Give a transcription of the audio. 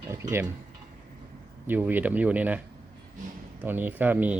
IPM UVW นี่นะ ตรงนี้ก็มี